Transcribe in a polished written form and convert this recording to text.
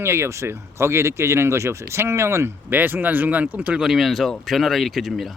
생명력이 없어요. 거기에 느껴지는 것이 없어요. 생명은 매 순간순간 꿈틀거리면서 변화를 일으켜줍니다.